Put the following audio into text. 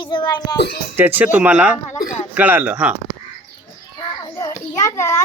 भिजवण्याची त्याचे तुम्हाला आम्हाला कळालं. कळालं. हां. या.